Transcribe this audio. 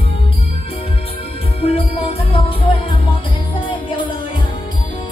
คุณลุงมองนักร้องด้วยนะคะมองแต่แดนเซอร์อย่างเดียวเลยอะ